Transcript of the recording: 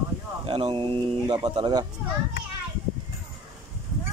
Yan ang dapat talaga.